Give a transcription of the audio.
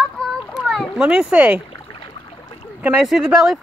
Let me see. Can I see the belly?